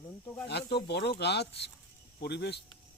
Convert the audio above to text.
এত বড় গাছ পরিবেশ।